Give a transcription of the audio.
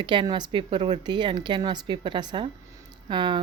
Canvas पेपरवरती आणि canvas paper असा.